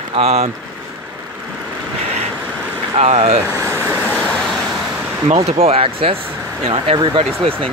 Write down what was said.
Multiple access, you know, everybody's listening.